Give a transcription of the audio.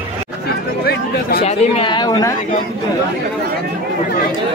शादी में आया हूँ ना।